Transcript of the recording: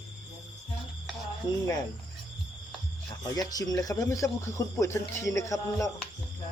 นั่น ขออนุญาตชิมนะครับ ถ้าไม่แซ่บก็คือคนป่วยทันทีนะครับเนาะ